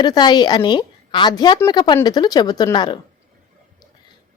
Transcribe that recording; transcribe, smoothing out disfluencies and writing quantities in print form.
చేరుతాయి అని ఆధ్యాత్మిక పండితులు చెబుతున్నారు.